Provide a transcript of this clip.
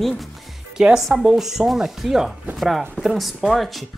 Mim, que é essa bolsona aqui, ó, para transporte.